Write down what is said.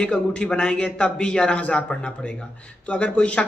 एक अंगूठी बनाएंगे तब भी 11,000 पढ़ना पड़ेगा। तो अगर कोई शख्स।